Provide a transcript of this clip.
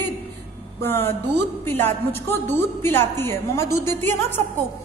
दूध पिला, मुझको दूध पिलाती है। मम्मा दूध देती है ना आप सबको।